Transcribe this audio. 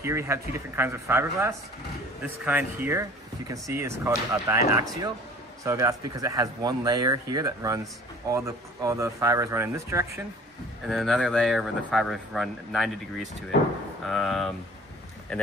Here we have two different kinds of fiberglass. This kind here, if you can see, is called a biaxial. So that's because it has one layer here that runs all the fibers run in this direction, and then another layer where the fibers run 90 degrees to it. And